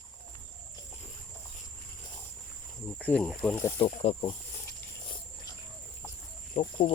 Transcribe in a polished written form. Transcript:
ขึ้นฝนก็ตกครับผม ตกคู่